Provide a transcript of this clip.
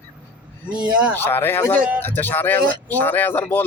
মিয়া। 500, আচ্ছা, 500, 500 বল।